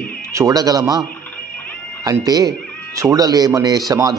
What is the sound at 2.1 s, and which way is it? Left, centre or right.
A man's voice, right.